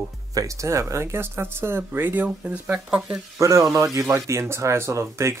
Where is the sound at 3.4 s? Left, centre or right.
Right.